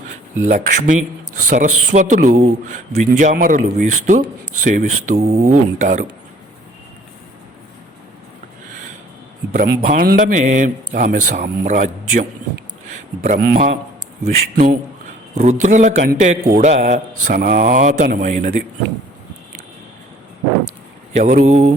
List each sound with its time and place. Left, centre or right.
0.4 s speech: right
9.5 s speech: right
15.4 s speech: right
21.2 s speech: right